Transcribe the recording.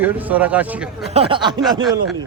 Sonra kaçıyor. Aynen öyle oluyor.